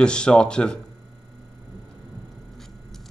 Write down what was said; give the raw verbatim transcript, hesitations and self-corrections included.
Just sort of.